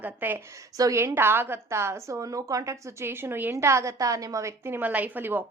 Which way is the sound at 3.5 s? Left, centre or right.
Right.